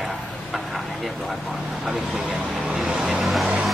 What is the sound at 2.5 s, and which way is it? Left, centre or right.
Speech, centre.